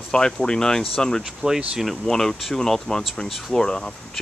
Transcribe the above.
549 Sunridge Place, Unit 102 in Altamonte Springs, Florida, off of